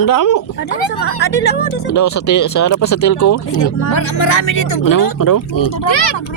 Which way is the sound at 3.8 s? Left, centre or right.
Left.